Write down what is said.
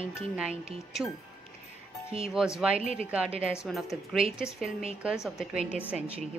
1992. He was widely regarded as one of the greatest filmmakers of the 20th century. He